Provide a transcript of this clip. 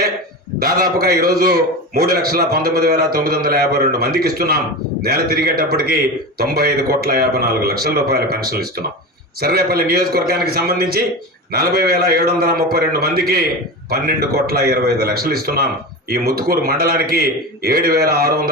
దాదాపుగా ఈరోజు 3,19,952 మందికి ఇస్తున్నాం. నెల తిరిగేటప్పటికి 95 కోట్ల 54 లక్షల రూపాయల పెన్షన్లు ఇస్తున్నాం. సర్వేపల్లి నియోజకవర్గానికి సంబంధించి 40,732 మందికి 12 కోట్ల 25 లక్షలు ఇస్తున్నాం. ఈ ముత్తుకూరు మండలానికి 7,600.